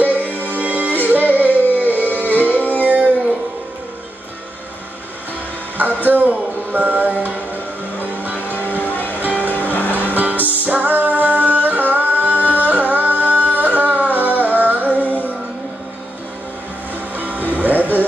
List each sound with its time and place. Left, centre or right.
0.0 s music: right
5.8 s music: right
8.8 s music: left
9.2 s music: right
9.6 s music: left
10.0 s music: right
15.0 s music: left
17.2 s music: right